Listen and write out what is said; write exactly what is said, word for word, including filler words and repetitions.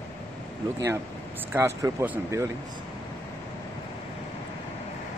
Looking at skyscrapers and buildings.